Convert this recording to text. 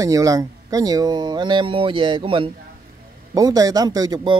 Nhiều lần có nhiều anh em mua về của mình 4T84 trục bô.